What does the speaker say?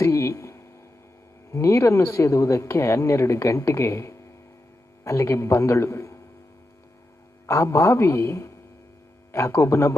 ಸ್ತ್ರೀ ನೀರನ್ನು ಸೇದುವುದಕ್ಕೆ 12 ಗಂಟೆಗೆ ಅಲ್ಲಿಗೆ ಬಂದಳು. ಆ ಬಾವಿ ಯಾಕೋಬನ.